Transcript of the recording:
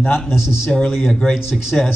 Not necessarily a great success.